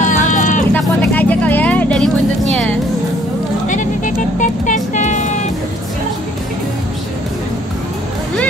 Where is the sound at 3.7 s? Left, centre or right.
Left.